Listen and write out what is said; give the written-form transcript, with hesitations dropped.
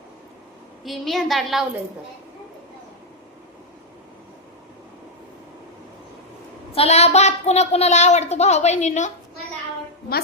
ही मेहंदाड लावलंय तर. चला, भात कुणा कुणाला आवडतो भाऊ बहिणीनं? मला आवडतो.